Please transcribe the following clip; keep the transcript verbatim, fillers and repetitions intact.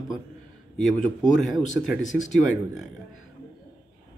पर ये जो फोर है उससे thirty six divide हो जाएगा।